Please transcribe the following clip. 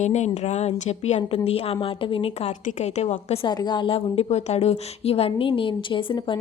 నేనేనరా అని చెప్పి అంటుంది. ఆ మాట విని కార్తీక్ అయితే ఒక్కసారిగా అలా ఉండిపోతాడు. ఇవన్నీ నేను చేసిన పని.